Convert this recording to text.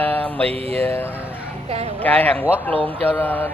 Mì cay Hàn Quốc luôn cho.